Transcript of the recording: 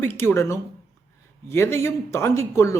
நம்பிக்கையுடனும் எதையும் தாங்கிக் கொள்ளும்.